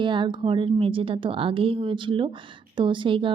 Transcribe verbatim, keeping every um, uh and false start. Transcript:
আর ঘরের মেঝেটা তো আগেই হয়েছিল, তো সেই।